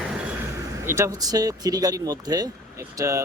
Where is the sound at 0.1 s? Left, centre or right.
Centre.